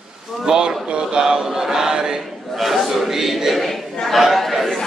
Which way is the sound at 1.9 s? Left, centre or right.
Right.